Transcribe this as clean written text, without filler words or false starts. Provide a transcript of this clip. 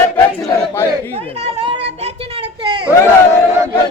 தொழிலாளரோட பேச்சு நடத்து.